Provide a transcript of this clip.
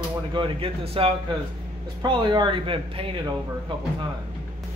We want to go ahead and get this out because it's probably already been painted over a couple times.